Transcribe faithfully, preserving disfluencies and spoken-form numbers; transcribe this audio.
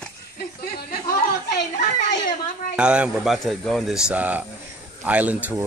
Oh, okay, not by him. I'm right. Now we're about to go on this uh, island tour.